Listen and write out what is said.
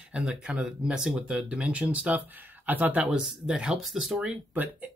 and the kind of messing with the dimension stuff. I thought that helps the story, but